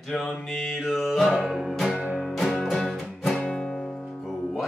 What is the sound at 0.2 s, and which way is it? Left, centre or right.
Music, centre.